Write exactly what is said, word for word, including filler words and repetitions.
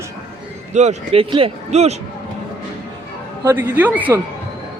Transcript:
Dur, bekle, dur. Hadi gidiyor musun?